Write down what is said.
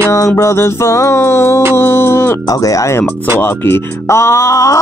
Young brother's phone. Okay, I am so off key. Ah!